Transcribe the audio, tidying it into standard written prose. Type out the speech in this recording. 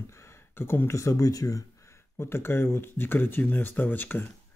К какому-то событию. Вот такая вот декоративная вставочка.